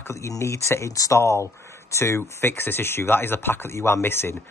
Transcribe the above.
That you need to install to fix this issue. That is a packer that you are missing.